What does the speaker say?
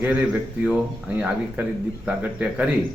વગેરે વ્યક્તિઓ અહીં આવી કરી દીપ પ્રાગટ્ય કરી.